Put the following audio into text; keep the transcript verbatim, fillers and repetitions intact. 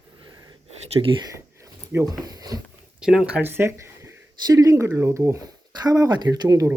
저기 요 진한 갈색 실링글을 넣어도 커버가 될 정도로.